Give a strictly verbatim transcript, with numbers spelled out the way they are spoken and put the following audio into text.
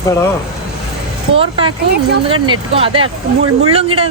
ಬೇಡ. Four pack ಮುಂದ್ಗಡೆ ನೆಟ್ಕೊ, ಅದೇ ಮುಳ್ ಮುಳ್ಳುಂಗಿಡ.